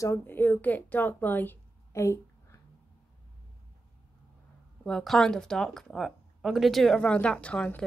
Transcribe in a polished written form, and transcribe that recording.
It'll get dark by 8. Well, kind of dark, but I'm going to do it around that time.